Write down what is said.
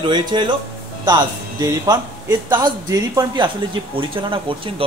রয়েছে হলো তাজ dairy farm. এই তাজ ডেয়ারি ফার্মটি আসলে যে পরিচালনা করছেন।